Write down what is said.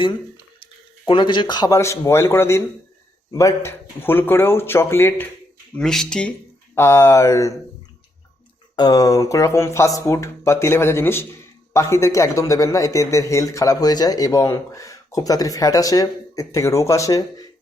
দিন, কোনো কিছু খাবার বয়েল করে দিন, বাট ভুল করেও চকলেট, মিষ্টি আর কোনো রকম ফাস্ট ফুড বা তেলে ভাজা জিনিস পাখিদেরকে একদম দেবেন না। এতে এদের হেলথ খারাপ হয়ে যায় এবং খুব তাড়াতাড়ি ফ্যাট আসে, এর থেকে রোগ আসে।